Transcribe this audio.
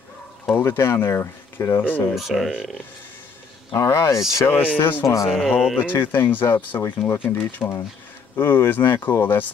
Hold it down there, kiddo. Oh, sorry. All right, show us this one. Hold the two things up so we can look into each one. Ooh, isn't that cool? That's